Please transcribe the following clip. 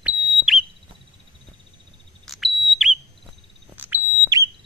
(no speech)